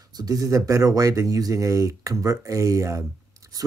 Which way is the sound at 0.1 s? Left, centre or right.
Right.